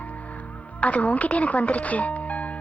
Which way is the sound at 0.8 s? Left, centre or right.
Left.